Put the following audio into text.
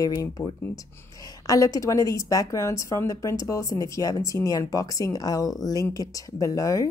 Very important. I looked at one of these backgrounds from the Printables, and if you haven't seen the unboxing, I'll link it below.